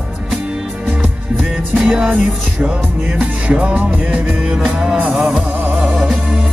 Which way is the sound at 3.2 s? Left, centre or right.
Right.